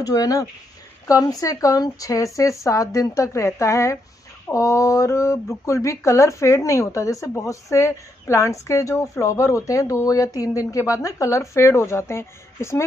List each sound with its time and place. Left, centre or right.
0.0 s speech: left